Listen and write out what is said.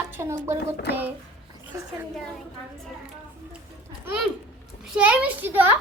লাগছে না একবার করতে। সেই মিষ্টি তো।